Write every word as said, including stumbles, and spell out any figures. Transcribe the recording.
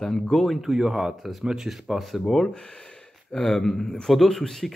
And go into your heart as much as possible. Um, for those who seek